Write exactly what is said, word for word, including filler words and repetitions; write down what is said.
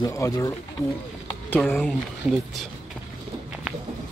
The other term that.